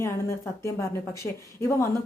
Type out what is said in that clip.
ആണെന്ന് സത്യം പറഞ്ഞു. പക്ഷേ ഇവ വന്ന്